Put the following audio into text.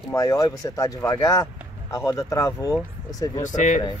Maior e você tá devagar, a roda travou, você vira pra frente.